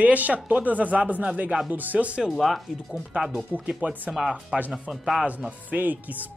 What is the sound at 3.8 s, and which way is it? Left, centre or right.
Speech, right.